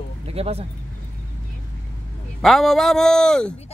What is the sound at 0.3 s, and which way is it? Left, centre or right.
Speech, right.